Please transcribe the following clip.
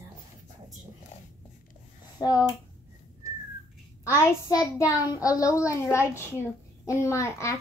So I set down a Alolan Raichu in my